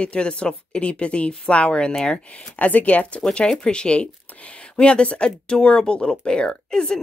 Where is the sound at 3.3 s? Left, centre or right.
Centre.